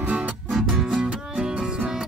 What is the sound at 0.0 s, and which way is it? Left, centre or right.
Music, right.